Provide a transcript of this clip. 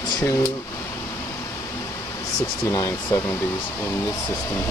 Two 6970s in this system.